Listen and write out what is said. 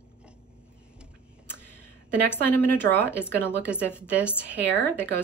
The next line I'm going to draw is going to look as if this hair that goes